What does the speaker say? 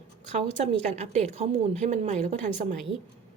เขาจะมีการอัปเดตข้อมูลให้มันใหม่แล้วก็ทันสมัย